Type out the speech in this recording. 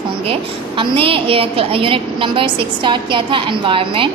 होंगे। हमने unit number 6 start किया था, एनवायरनमेंट।